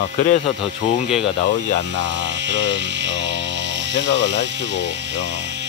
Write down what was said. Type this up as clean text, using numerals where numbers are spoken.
그래서 더 좋은 개가 나오지 않나 그런 생각을 하시고.